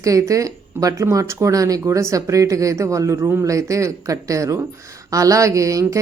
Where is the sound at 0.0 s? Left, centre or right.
Right.